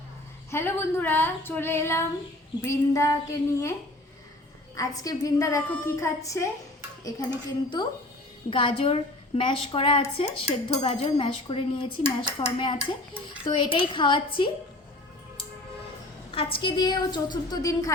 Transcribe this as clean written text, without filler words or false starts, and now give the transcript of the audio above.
Hello বন্ধুরা, চলে এলাম বৃন্দাকে নিয়ে। আজকে বৃন্দা দেখো কি খাচ্ছে। এখানে কিন্তু গাজর ম্যাশ করা আছে, সেদ্ধ গাজর ম্যাশ করে নিয়েছি, ম্যাশ ফর্মে আছে, তো এটাই খাওয়াচ্ছি। আজকে দিয়ে ও চতুর্থ দিন।